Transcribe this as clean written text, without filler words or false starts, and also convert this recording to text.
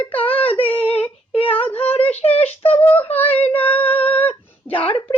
কাঁদে, এ আধার শেষ তবু হয় না। যার।